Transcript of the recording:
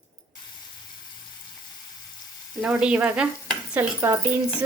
ನೋಡಿ, ಇವಾಗ ಸ್ವಲ್ಪ ಬೀನ್ಸು.